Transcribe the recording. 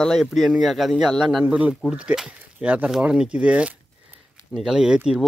அதெல்லாம் எப்படி என்ன கேட்காதீங்க, எல்லாம் நண்பர்களுக்கு கொடுத்துட்டேன். ஏற்றுறதோட நிற்கிது. இன்றைக்கெல்லாம் ஏற்றிடுவோம்.